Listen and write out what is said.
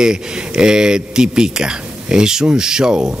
Típica. Es un show.